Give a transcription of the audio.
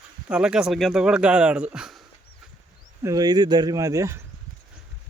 తలకి అసలు గింత కూడా గాలి ఆడదు. ఇది దర్రి మాది.